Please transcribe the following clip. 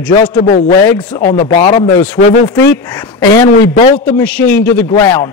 Adjustable legs on the bottom, those swivel feet, and we bolt the machine to the ground.